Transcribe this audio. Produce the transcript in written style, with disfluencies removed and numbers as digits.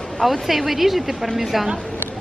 А оцей ви ріжете пармезан?